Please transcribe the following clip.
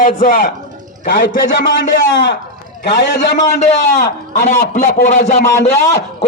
काय त्याच्या मांड्या, काय याच्या मांड्या आणि आपल्या पोराच्या मांड्या.